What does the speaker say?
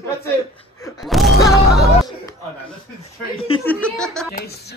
That's it. Oh no, this is crazy.